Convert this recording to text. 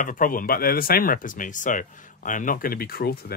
Have a problem, but they're the same rep as me, so I am not going to be cruel to them.